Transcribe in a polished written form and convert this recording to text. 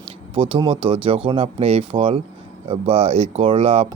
প্রথমত, যখন আপনি এই ফল বা এই করলা।